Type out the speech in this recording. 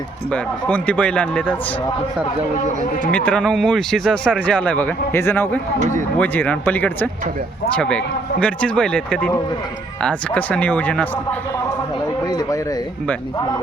बरं बरं. कोणती बैल आणलेत आज? आपलं सर्जा, वजीर आणि मित्रांनो, मुळशीचा सर्जा आलाय बघा. ह्याचं नाव काय? वजीर. वजीर. आणि पलीकडचं? छब्या. छब्या. घरचीच बैल आहेत का तिने? हो, घरची. आज कसं नियोजन असतं? ह्याला एक बैल आहे, पायरा आहे. आणि.